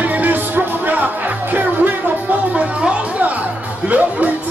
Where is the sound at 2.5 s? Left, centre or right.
Right.